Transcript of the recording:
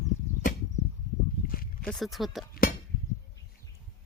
तसंच होतं.